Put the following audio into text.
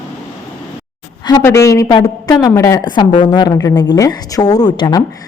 അപ്പോൾ അതേ ഇനിയിപ്പോൾ അടുത്ത നമ്മുടെ സംഭവം എന്ന് പറഞ്ഞിട്ടുണ്ടെങ്കിൽ ചോറ് ഊറ്റണം.